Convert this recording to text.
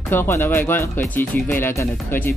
科幻的外观和极具未来感的科技。